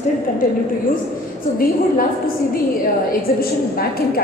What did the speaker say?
Still continue to use. So we would love to see the exhibition back in.